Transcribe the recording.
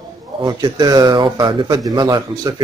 Donc, enfin, nufa-d iman-nneɣ xemsa.